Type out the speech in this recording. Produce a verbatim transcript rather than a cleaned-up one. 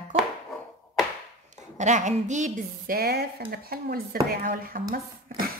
راه عندي بزاف، أنا بحال مول الزريعه والحمص.